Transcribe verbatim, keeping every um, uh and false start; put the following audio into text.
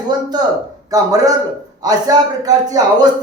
जिवंत का मरल अशा प्रकारची अवस्था.